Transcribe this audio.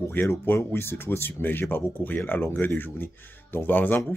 Courriels au point où il se trouve submergé par vos courriels à longueur de journée. Donc, par exemple, vous